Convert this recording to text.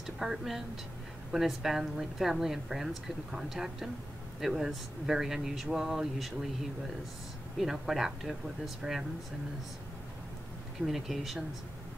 Department when his family and friends couldn't contact him. It was very unusual. Usually he was, quite active with his friends and his communications.